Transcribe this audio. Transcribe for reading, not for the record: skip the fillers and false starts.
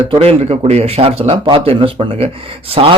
துறையில் இருக்கக்கூடிய ஷேர்ஸ் எல்லாம் பார்த்து இன்வெஸ்ட் பண்ணுங்க.